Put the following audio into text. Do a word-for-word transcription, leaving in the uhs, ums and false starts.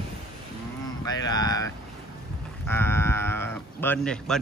Ừ, đây là à, bên đi bên.